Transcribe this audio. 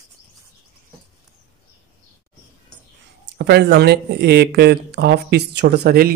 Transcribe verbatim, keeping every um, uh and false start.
Friends, हमने एक half piece छोटा सा ले लिया।